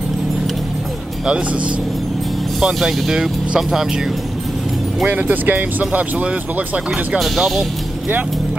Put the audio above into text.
Now this is a fun thing to do. Sometimes you win at this game, sometimes you lose, but looks like we just got a double. Yep.